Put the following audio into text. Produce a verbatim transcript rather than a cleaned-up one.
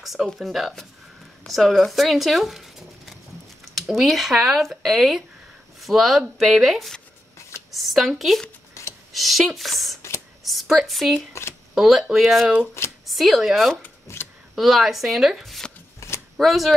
Opened up. So we'll go three and two. We have a Flabébé, Stunky, Shinx, Spritzee, Litleo, Celio, Lysandre, Roserade.